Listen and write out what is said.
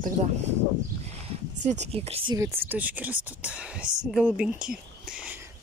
Тогда. Смотрите, какие красивые цветочки растут. Голубенькие.